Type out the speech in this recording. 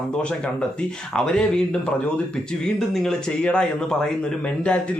സന്തോഷം കണ്ടെത്തി അവരെ വീണ്ടും പ്രചോദിപ്പിച്ച് വീണ്ടും നിങ്ങൾ ചെയ്യടാ എന്ന് പറയുന്ന ഒരു മെൻറ്റാലിറ്റി.